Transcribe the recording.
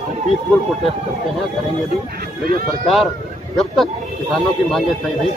Peaceful protest करते हैं, करेंगे भी, लेकिन सरकार जब तक किसानों की मांगे सही नहीं।